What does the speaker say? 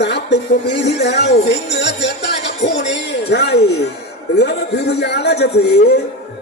30 กว่าปีที่แล้ว สิงห์เหนือเสือใต้กับคู่นี้ ใช่เหลือก็คือพญาราชสีห์